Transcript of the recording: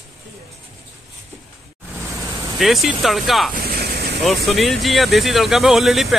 देसी तड़का, और सुनील जी यहाँ देसी तड़का में ऑलरेडी।